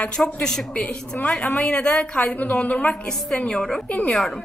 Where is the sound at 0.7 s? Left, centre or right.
Left.